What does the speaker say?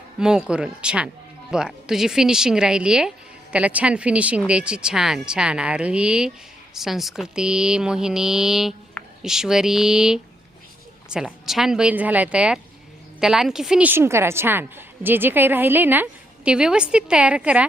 मऊ करून छान. बर, तुझी फिनिशिंग राहिली आहे, त्याला छान फिनिशिंग द्यायची. छान छान. आरोही, संस्कृती, मोहिनी, ईश्वरी, चला, छान बैल झालाय तयार. त्याला आणखी फिनिशिंग करा छान. जे जे काही राहिले ना ते व्यवस्थित तयार करा.